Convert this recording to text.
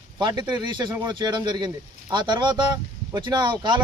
43 registration కూడా చేయడం జరిగింది. ఆ తర్వాత వచ్చిన కాలం.